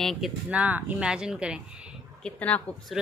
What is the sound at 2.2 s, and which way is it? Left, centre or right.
Speech, centre.